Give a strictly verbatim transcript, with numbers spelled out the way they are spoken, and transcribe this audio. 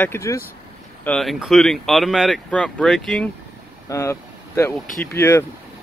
Packages, uh, including automatic front braking uh, that will keep you